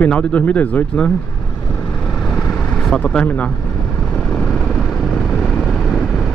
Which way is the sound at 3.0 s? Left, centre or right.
Centre.